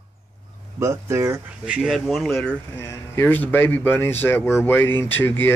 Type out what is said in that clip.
Buck there. She had one litter. And here's the baby bunnies that we're waiting to get.